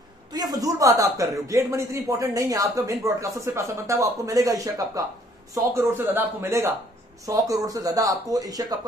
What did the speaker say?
तो ये फजूल बात आप कर रहे हो। गेट मनी इतनी इंपॉर्टेंट नहीं है। आपका मेन ब्रॉडकास्टर से पैसा बनता है, वो आपको मिलेगा। एशिया कप का 100 करोड़ से ज्यादा आपको मिलेगा, 100 करोड़ से ज्यादा आपको एशिया कप।